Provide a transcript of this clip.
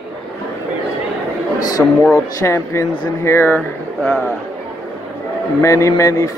Some world champions in here. Many, many